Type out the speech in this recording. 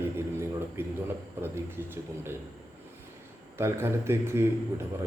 രീതിയിലും നിങ്ങളുടെ പിന്തുണ പ്രതീക്ഷിച്ചുകൊണ്ട് തൽക്കാലത്തേക്ക് വിട.